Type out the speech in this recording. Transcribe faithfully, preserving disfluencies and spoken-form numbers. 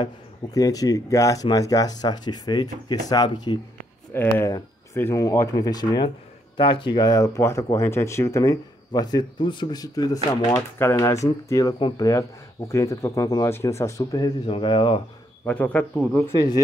O cliente gasta, mas gasta satisfeito, porque sabe que é, fez um ótimo investimento. Tá aqui, galera, o porta-corrente antigo também. Vai ser tudo substituído essa moto, carenagem inteira, completa. O cliente tá trocando com nós aqui nessa super revisão, galera, ó. Vai trocar tudo, o que vocês verem.